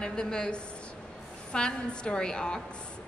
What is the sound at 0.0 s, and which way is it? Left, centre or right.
A woman's voice, centre.